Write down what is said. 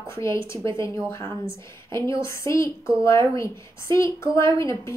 Created within your hands, and you'll see it glowing, a